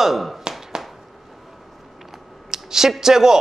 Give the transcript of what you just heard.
10제곱.